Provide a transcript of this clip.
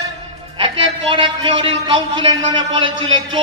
একের পর এক মেয়র ইন কাউন্সিলের নামে বলেছিলে।